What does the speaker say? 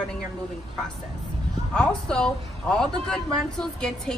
Your moving process. Also, all the good rentals get taken.